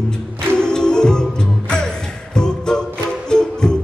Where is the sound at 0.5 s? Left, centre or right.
Centre.